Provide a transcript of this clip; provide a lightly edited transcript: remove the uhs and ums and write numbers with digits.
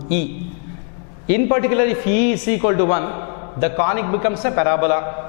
E. In particular, if E is equal to 1, the conic becomes a parabola.